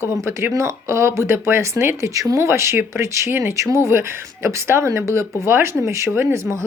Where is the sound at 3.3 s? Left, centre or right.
Right.